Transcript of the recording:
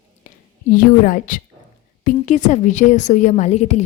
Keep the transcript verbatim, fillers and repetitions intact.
युवराज. पिंकीचा विजय असो या मालिकेतील.